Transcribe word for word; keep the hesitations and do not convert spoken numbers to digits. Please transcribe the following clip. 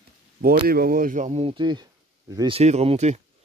Bon allez, bah moi je vais remonter. Je vais essayer de remonter.